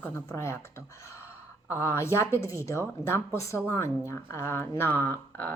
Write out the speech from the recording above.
Законопроекту. Я під відео дам посилання на